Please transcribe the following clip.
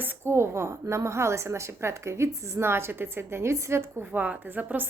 Обов'язково намагалися наші предки відзначити цей день, відсвяткувати, запросити.